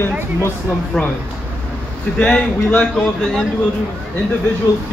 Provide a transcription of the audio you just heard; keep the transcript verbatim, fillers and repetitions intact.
Muslim Front. Today, we let go of the individual, individual.